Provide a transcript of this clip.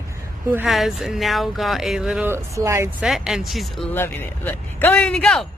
who has now got a little slide set and she's loving it. Look, go, Amy, go!